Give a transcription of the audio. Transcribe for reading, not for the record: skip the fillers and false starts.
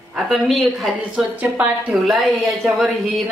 आता मी खाली स्वच्छ पाट ठेवला, याच्यावर ही.